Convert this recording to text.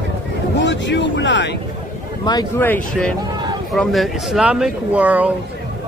Would you like migration from the Islamic world?